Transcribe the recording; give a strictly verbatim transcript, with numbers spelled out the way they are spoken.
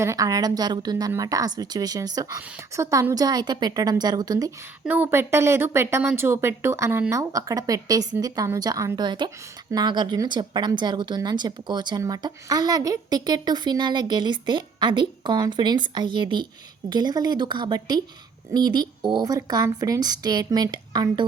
అనడం జరుగుతుందన్నమాట ఆ సిచ్యువేషన్స్. సో తనుజ అయితే పెట్టడం జరుగుతుంది. నువ్వు పెట్టలేదు, పెట్టమని చూపెట్టు అని అన్నావు, అక్కడ పెట్టేసింది తనుజ అంటూ అయితే నాగార్జున చెప్పడం జరుగుతుందని చెప్పుకోవచ్చు అనమాట. అలాగే ticket to finale గెలిస్తే అది కాన్ఫిడెన్స్ అయ్యేది, గెలవలేదు కాబట్టి నీది over confidence statement అంటూ.